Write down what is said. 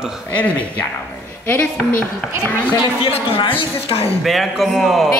Eres mexicano, güey. Eres mexicano. Séle fiel a tus raíces, Kai. Vean cómo.